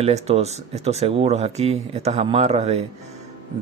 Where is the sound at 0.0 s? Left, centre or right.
Right.